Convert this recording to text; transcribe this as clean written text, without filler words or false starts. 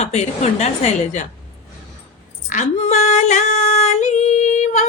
నా పేరు కొండా శైలజ. అమ్మ లాలి.